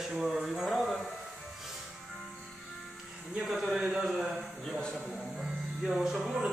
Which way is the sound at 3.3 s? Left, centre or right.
Centre.